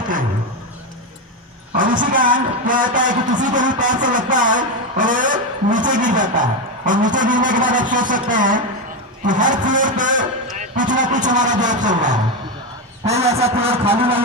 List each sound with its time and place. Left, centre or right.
1.8 s a man's voice: right